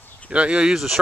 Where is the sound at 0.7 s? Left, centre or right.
Centre.